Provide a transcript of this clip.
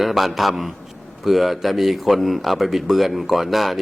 รัฐบาลทำเผื่อจะมีคนเอาไปบิดเบือนก่อนหน้า